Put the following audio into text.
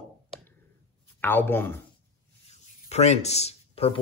Album. Prince, Purple.